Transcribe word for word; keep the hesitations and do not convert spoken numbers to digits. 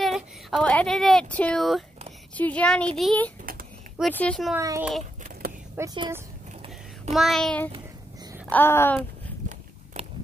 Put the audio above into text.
I'll edit it to to Johnny D, which is my, which is my, uh.